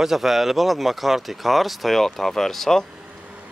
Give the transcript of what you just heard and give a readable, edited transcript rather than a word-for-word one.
Is available at McCarthy Cars Toyota Verso.